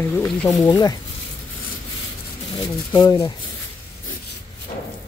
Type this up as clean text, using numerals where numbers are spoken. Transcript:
Ví dụ như rau muống này, mùng tơi này.